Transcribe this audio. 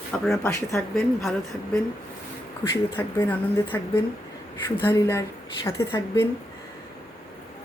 আপনারা পাশে থাকবেন, ভালো থাকবেন, খুশিতে থাকবেন, আনন্দে থাকবেন, সুধালীলার সাথে থাকবেন।